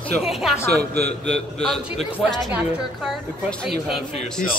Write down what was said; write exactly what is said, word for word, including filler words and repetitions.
So, yeah. so the the the, um, the question you card? The question you have for yourself.